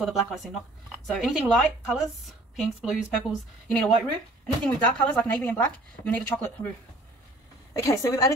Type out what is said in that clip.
For the black icing, not. So anything light colors, pinks, blues, purples, you need a white roux. Anything with dark colors like navy and black, you need a chocolate roux. Okay, so we've added